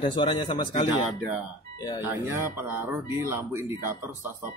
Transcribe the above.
Ada suaranya sama sekali. Tidak ya? Ada. Ya, hanya pengaruh di lampu indikator start stop.